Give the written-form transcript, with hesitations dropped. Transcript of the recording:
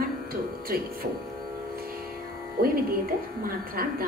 1 2 3 4. ඔය විදිහට මාත්‍රා.